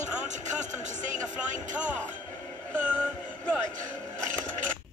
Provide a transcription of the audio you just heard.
Aren't accustomed to seeing a flying car. Right.